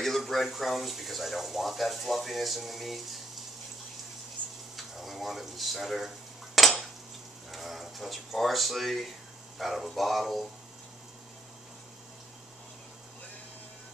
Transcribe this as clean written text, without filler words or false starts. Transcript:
Regular breadcrumbs because I don't want that fluffiness in the meat. I only want it in the center. Touch of parsley out of a bottle.